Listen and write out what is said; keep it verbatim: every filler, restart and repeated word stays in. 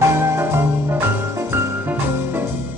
(no speech)